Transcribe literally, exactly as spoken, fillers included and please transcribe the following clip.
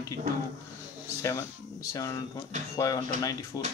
Two seven seven five hundred ninety four.